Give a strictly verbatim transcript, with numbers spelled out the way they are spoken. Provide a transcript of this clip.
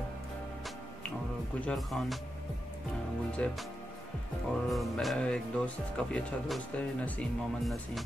और गुजर खान गुलजेब, और मेरा एक दोस्त काफ़ी अच्छा दोस्त है नसीम, मोहम्मद नसीम।